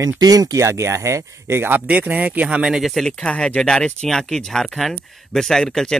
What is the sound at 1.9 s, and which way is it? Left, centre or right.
Speech, right.